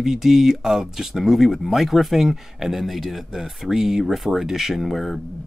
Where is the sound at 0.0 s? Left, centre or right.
Centre.